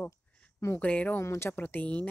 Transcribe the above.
mugrero o mucha proteína.